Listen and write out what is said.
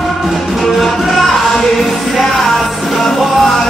Мы отправимся с тобой.